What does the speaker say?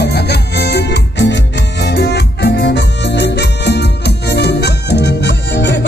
Acá.